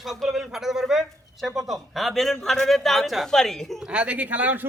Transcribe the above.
সবগুলো বেলুন ফাটাতে পারবে সে প্রথম। হ্যাঁ, বেলুন ফাটাতে তো আমি খুব পারি। হ্যাঁ, দেখি খেলা এখন।